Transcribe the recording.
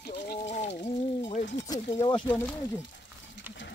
اوه، هی، yavaş yavaş.